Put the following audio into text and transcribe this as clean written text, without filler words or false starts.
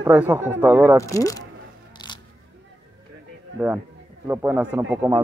Trae su ajustador aquí. Vean, aquí lo pueden hacer un poco más.